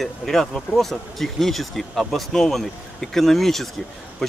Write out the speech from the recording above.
Ряд вопросов технических, обоснованных, экономических.